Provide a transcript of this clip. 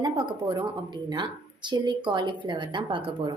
என்ன பார்க்க போகிறோம் அப்படின்னா சில்லி காலிஃப்ளவர் தான் பார்க்க போகிறோம்.